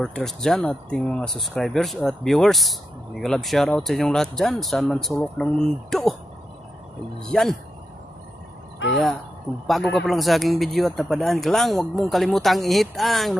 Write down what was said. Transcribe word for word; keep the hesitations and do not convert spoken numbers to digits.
Supporters dyan, ating mga subscribers at viewers. Mega love shoutout sa inyong lahat dyan, saan man sulok ng mundo. Ayan. Kaya kung bago ka pa lang sa aking video at napadaan ka lang, huwag mong kalimutang i-hit ang